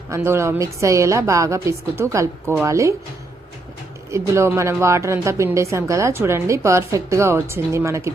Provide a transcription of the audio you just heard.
అందులో మిక్స్ అయ్యేలా బాగా పిసుకుతూ కలుపుకోవాలి. ఇందులో మనం వాటర్ అంతా పిండేసాం కదా, చూడండి పర్ఫెక్ట్గా వచ్చింది మనకి.